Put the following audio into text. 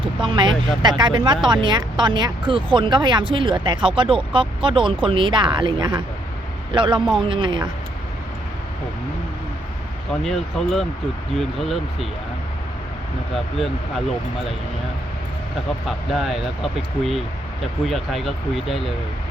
ถูกต้องไหม ใช่ครับ แต่กลายเป็นว่าตอนเนี้ยคือคนก็พยายามช่วยเหลือ แต่เขาก็โดนคนนี้ด่าอะไรอย่างเงี้ยค่ะ เรามองยังไงอะ ผม ตอนนี้เขาเริ่มจุดยืนเขาเริ่มเสีย นะครับ เรื่องอารมณ์อะไรอย่างเงี้ย ถ้าเขาปรับได้แล้วก็ไปคุย จะคุยกับใครก็คุยได้เลย